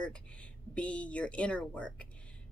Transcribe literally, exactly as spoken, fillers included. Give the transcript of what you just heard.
Be your inner work.